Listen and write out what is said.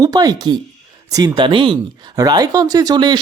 উপায় কি? চিন্তা নেই, রায়গঞ্জে চলে।